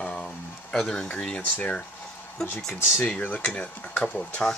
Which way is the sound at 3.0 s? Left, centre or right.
Left.